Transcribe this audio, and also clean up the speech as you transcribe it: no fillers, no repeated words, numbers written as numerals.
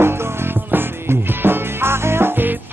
Gonna see. I am.